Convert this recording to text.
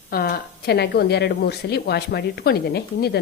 ಚೆನ್ನಾಗಿ ಒಂದೆರಡು ಮೂರು ಸಲ ವಾಶ್ ಮಾಡಿ ಇಟ್ಕೊಂಡಿದ್ದೇನೆ. ಇನ್ನಿದನ್ನು.